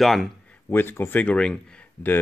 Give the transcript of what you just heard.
Done with configuring the